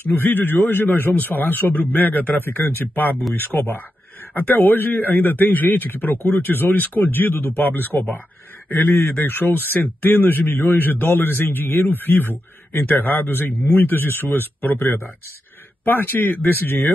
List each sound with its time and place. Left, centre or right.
0.1 s speech: left